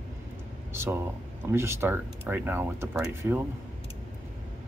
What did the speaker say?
So let me just start right now with the Brightfield.